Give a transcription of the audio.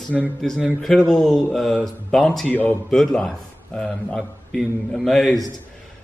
There's an incredible bounty of bird life. I've been amazed.